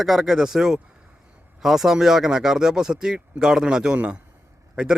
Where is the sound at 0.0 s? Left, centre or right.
Centre.